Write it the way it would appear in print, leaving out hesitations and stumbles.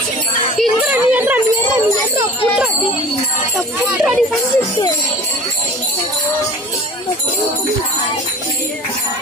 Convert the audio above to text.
இந்திரா, நீ ஏறா, நீ ஏறா, நீ ஏறா, புட்றாடி புட்றாடி சஞ்சித்து.